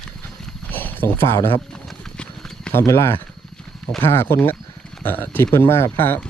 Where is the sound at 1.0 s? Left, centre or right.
Left.